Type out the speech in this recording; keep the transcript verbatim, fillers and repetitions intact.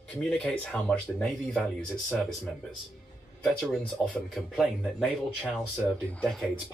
Communicates how much the Navy values its service members. Veterans often complain that naval chow served in decades.